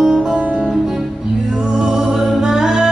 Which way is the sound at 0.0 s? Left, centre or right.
Centre.